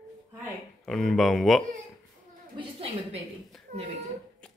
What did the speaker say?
Hi. こんばんは。 We're just playing with the baby. No big deal.